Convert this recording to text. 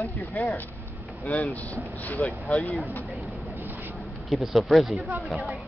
Like your hair. And then she's like, how do you keep it so frizzy? Oh.